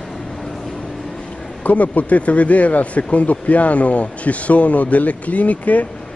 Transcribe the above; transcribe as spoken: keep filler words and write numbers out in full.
Come potete vedere, al secondo piano ci sono delle cliniche.